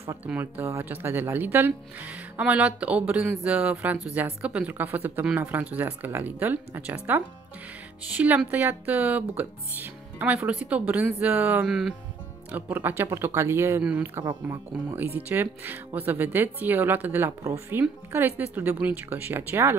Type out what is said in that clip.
Foarte mult aceasta de la Lidl. Am mai luat o brânză franțuzească, pentru că a fost săptămâna franțuzească la Lidl, aceasta, și le-am tăiat bucăți. Am mai folosit o brânză, acea portocalie, nu-mi scap acum cum îi zice, o să vedeți, luată de la Profi, care este destul de bunicică și aceea.